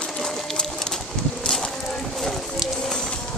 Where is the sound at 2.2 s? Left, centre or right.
Centre.